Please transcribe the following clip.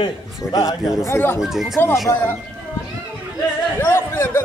for this beautiful project, mashallah.